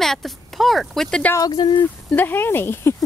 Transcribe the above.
At the park with the dogs and the Hanny.